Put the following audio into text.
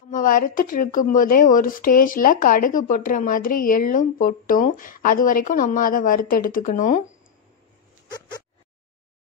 நம்ம வறுத்துட்டு இருக்கும்போதே ஒரு ஸ்டேஜில் கடுகு பொட்டுற மாதிரி எள்ளும் பொட்டும். அது வரைக்கும் நம்ம அதை வறுத்து எடுத்துக்கணும்.